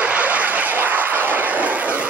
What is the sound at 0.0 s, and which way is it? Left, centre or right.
Vehicle, centre.